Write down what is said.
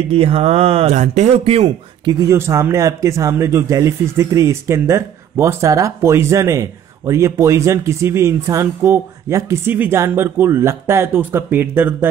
हाँ, जानते हो क्यों? क्योंकि जो सामने आपके सामने जो जेलीफिश दिख रही है इसके अंदर बहुत सारा पॉइजन है और ये पॉइजन किसी भी इंसान को या किसी भी जानवर को लगता है तो उसका पेट दर्द।